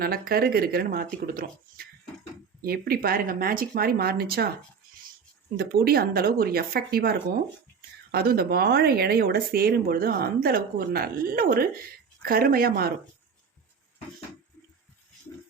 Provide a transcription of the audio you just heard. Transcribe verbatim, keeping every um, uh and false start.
நல்லா கரு கருக்கருன்னு மாற்றி கொடுத்துரும். எப்படி பாருங்கள், மேஜிக் மாதிரி மாறுனுச்சா? இந்த பொடி அந்த அளவுக்கு ஒரு எஃபெக்டிவாக இருக்கும். அதுவும் இந்த வாழை இலையோட சேரும் பொழுது அந்த அளவுக்கு ஒரு நல்ல ஒரு கருமையாக மாறும்.